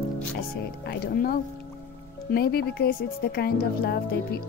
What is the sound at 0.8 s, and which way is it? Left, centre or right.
Speech, left.